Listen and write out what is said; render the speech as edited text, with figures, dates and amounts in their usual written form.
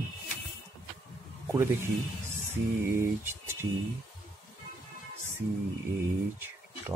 করে দেখি CH3 CH।